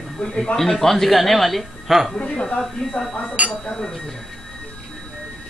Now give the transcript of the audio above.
नहीं, कौन सी गाने वाले? हाँ। मुझे बता, 3 साल 5 साल बाद क्या करोगे?